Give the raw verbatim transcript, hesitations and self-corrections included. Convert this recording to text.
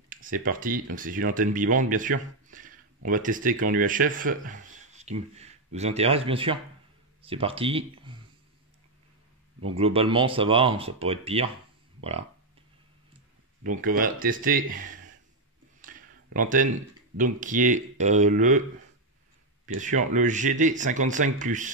C'est parti. Donc c'est une antenne bibande, bien sûr. On va tester qu'en U H F, ce qui nous intéresse, bien sûr. C'est parti. Donc globalement, ça va, hein, ça pourrait être pire. Voilà. Donc on va tester l'antenne donc qui est euh, le, bien sûr, le G D cinquante-cinq plus.